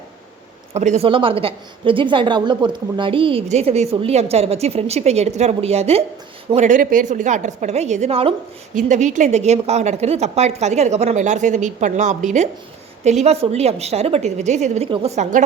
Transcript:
அப்புறம் இதை சொல்ல மறந்துட்டேன். பிரஜின் சாண்ட்ரா உள்ளே போகிறதுக்கு முன்னாடி விஜய் சேதுபதி சொல்லி அனுப்பிச்சாரு, மச்சி ஃப்ரெண்ட்ஷிப்பை இங்கே எடுத்துகிட்டு வர முடியாது, உங்கள் ரெண்டு பேரும் பேர் சொல்லி தான் அட்ரஸ் பண்ணுவேன், எதுனாலும் இந்த வீட்டில் இந்த கேமுக்காக நடக்கிறது தப்பாக எடுத்துக்காதீங்க, அதுக்கப்புறம் நம்ம எல்லாரும் சேர்ந்து மீட் பண்ணலாம் அப்படின்னு தெளிவாக சொல்லி அனுப்பிச்சிட்டாரு. பட் இது விஜய் சேதுபதிக்கு ரொம்ப சங்கடம்.